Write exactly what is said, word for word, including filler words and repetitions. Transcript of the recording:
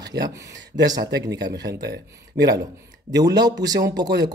Magia de esa técnica, mi gente. Míralo. De un lado puse un poco de